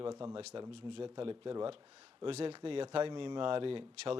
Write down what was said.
Vatandaşlarımızın güzel talepleri var. Özellikle yatay mimari.